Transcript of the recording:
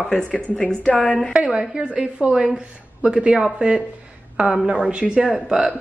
Office, get some things done. Anyway, here's a full length look at the outfit. Not wearing shoes yet, but.